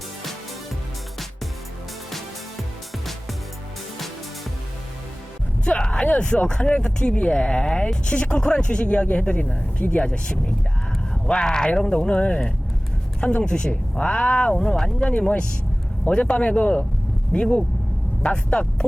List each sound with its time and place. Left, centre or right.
5.6 s speech: left